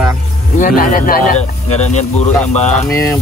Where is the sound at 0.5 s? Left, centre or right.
Left.